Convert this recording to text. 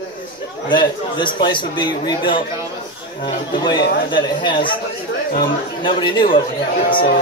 That this place would be rebuilt the way that it has, nobody knew what would happen. So.